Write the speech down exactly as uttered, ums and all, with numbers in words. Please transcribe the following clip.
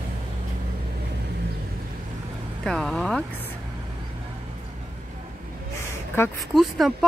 Так. Как вкусно пахнет.